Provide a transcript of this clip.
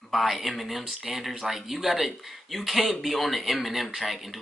By Eminem standards. Like, you can't be on the Eminem track and do